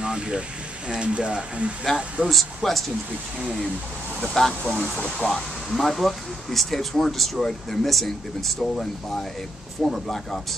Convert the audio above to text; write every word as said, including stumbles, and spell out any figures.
On here? And, uh, and that those questions became the backbone for the plot. In my book, these tapes weren't destroyed, they're missing. They've been stolen by a former Black Ops.